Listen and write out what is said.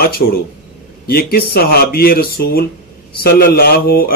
छोड़ो। ये किस सहाबी रसूल सल्लल्लाहु।